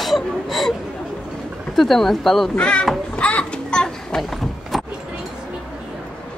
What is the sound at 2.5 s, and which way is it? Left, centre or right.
Speech, left.